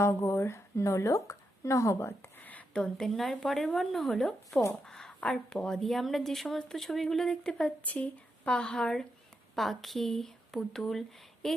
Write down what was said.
নগর, নোলক, নহবত। দন্তের নয়ের পরের বর্ণ হলো প। আর প দিয়ে আমরা যে সমস্ত ছবিগুলো দেখতে পাচ্ছি, পাহাড়, পাখি, পুতুল, এই।